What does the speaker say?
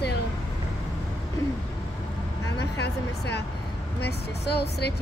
A nachádzame sa v meste Seoul.